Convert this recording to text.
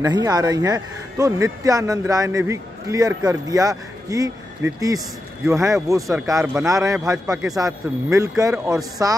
नहीं आ रही हैं। तो नित्यानंद राय ने भी क्लियर कर दिया कि नीतीश जो है वो सरकार बना रहे हैं भाजपा के साथ मिलकर और।